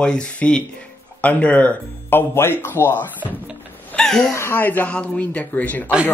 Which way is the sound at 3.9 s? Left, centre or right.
Centre.